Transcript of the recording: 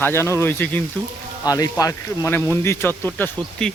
সাজানো রয়েছে কিন্তু। আর এই পার্ক মানে মন্দির চত্বরটা সত্যি।